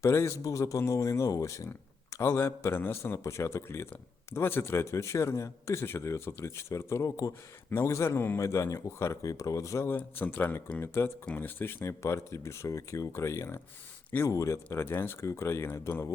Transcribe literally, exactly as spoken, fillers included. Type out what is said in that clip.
Переїзд був запланований на осінь, але перенесли на початок літа. двадцять третього червня тисяча дев'ятсот тридцять четвертого року на вокзальному майдані у Харкові проводжали Центральний комітет Комуністичної партії більшовиків України і уряд Радянської України до нового.